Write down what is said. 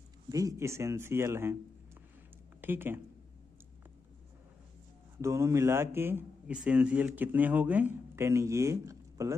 भी इसेंशियल हैं। ठीक है, दोनों मिला के इसेंशियल कितने हो गए, 10 ये प्लस।